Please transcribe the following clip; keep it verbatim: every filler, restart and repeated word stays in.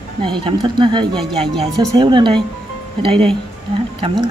Này thì Cẩm thích nó hơi dài dài dài xéo xéo lên đây. Ở đây đây. Đó, Cẩm thích.